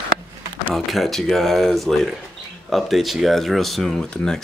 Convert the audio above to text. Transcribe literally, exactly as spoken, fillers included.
I'll catch you guys later. Update you guys real soon with the next.